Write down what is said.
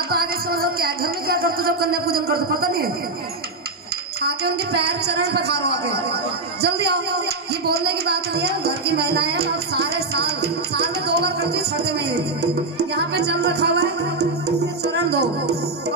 तो आगे से मतलब क्या है, घर में क्या करते हो जब कन्या पूजन करते हो, पता नहीं है? आके उनके पैर चरण पखारो, आके जल्दी आओ। ये बोलने की बात नहीं है, घर की महिलाएं हैं, आप सारे साल, साल में दो बार करती है छठे महीने। यहाँ पे जल रखा हुआ है, चरण दो।